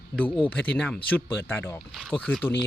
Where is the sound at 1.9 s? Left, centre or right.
Centre.